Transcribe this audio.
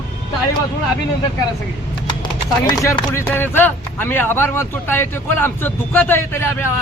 टाळी वाजवून अभिनंदन करा सगळे. सांगली शहर पोलीस ठाण्याचं आम्ही आभार मानतो. टाळी टेकून आमचं दुखत आहे तरी आम्ही.